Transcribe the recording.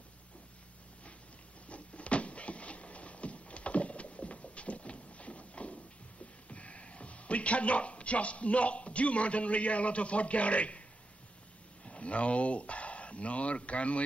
We cannot just knock Dumont and Riel out of Fort Garry. No, nor can we.